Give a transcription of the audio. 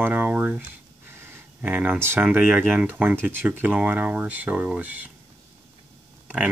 Hours, and on Sunday again 22 kilowatt hours. So it was, I